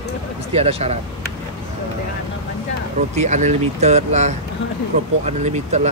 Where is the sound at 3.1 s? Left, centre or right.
Right.